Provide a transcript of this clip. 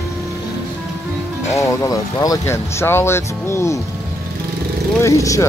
Oh, got the garlic and shallots. Ooh, Felicia.